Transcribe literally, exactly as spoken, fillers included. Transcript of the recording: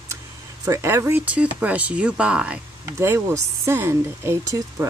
For every toothbrush you buy, they will send a toothbrush.